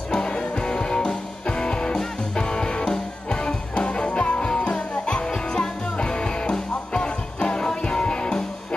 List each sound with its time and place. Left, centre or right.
0.1 s music: left